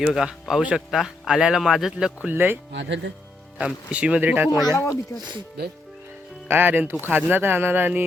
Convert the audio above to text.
हे बघा, पाहू शकता, आल्याला माझंच लक खुललंय. थांब, पिशवीमध्ये टाक माझ्या. काय आर्यन, तू खाजनात राहणार आणि.